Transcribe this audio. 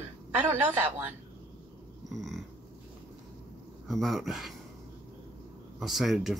I don't know that one. How about I'll say it a different.